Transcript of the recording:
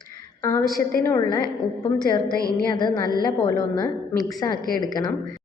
ആവശ്യത്തിനുള്ള ഉപ്പും ചേർത്ത് ഇനി അത് നല്ല പോലെ ഒന്ന് മിക്സാക്കി എടുക്കണം.